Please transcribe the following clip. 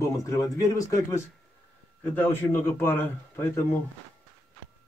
Будем открывать дверь, выскакивать, когда очень много пара, поэтому.